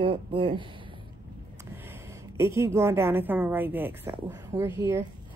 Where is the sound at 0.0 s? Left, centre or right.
Centre.